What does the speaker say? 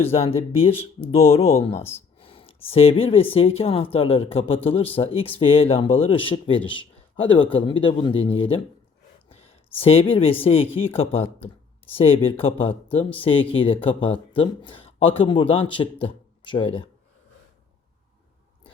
Yüzden de 1 doğru olmaz. S1 ve S2 anahtarları kapatılırsa X ve Y lambaları ışık verir. Hadi bakalım bir de bunu deneyelim. S1 ve S2'yi kapattım. S1 kapattım. S2'yi de kapattım. Akım buradan çıktı. Şöyle.